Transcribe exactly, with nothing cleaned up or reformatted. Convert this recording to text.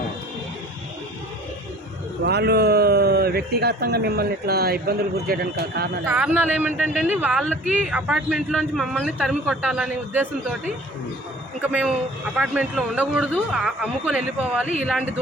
వాళ్ళు వ్యక్తిగతంగా మిమ్మల్ని ఇట్లా ఇబ్బందులు గురి చేయడానికి కారణాలు? కారణాలు ఏమిటంటే అండి, వాళ్ళకి అపార్ట్మెంట్లోంచి మమ్మల్ని తరిమి కొట్టాలనే ఉద్దేశంతో ఇంకా మేము అపార్ట్మెంట్లో ఉండకూడదు, ఆ- అమ్ముకొని వెళ్ళిపోవాలి, ఇలాంటి.